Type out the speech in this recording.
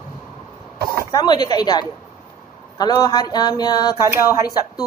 Sama je kaedah dia. Kalau hari Sabtu.